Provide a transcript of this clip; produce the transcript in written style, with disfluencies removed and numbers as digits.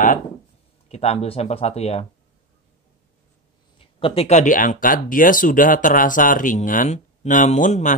Kita ambil sampel satu ya. Ketika diangkat dia sudah terasa ringan, namun